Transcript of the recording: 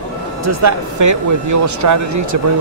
Does that fit with your strategy to bring